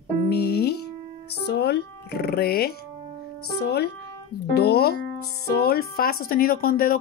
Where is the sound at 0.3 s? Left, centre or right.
Left.